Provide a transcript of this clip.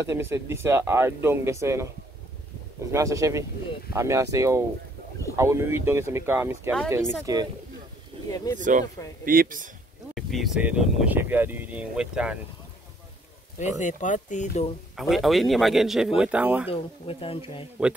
Tell me say this are down this, you know. Is me I say Chevy? Yeah. And me I say, yo, I will me read down this, me call Miss K, I tell Miss K. Yeah, maybe so, peeps. Peeps say you don't know Chevy I do it in wet and. We say party down. Are we name again, Chevy? Wet and what? Down, wet and dry. Wet.